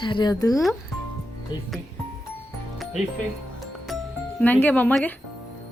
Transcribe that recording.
ಅದು. Hi-fi hi-fi. ನಂಗೆ ಮಮ್ಮಗೆ.